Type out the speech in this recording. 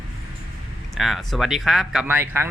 สวัสดีครับ กลับมาอีกครั้ง